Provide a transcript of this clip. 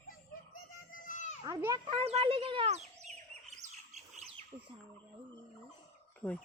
আর bag কার বালি গেল। কই?